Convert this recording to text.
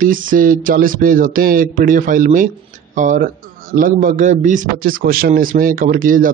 30 से 40 पेज होते हैं एक PDF file में, और लगभग 20-25 क्वेश्चन इसमें कवर किए जाते।